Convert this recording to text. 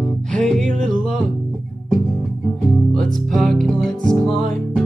Hey, little love, let's pack and let's climb.